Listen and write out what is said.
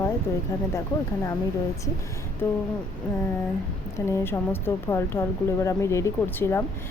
তো এখানে দেখো, এখানে আমি রয়েছি। তো এখানে সমস্ত ফল টলগুলো এবার আমি রেডি করছিলাম।